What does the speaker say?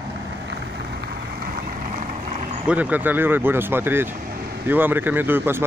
Будем контролировать, будем смотреть. И вам рекомендую посмотреть.